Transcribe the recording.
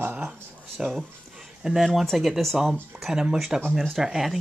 And then once I get this all kind of mushed up, I'm going to start adding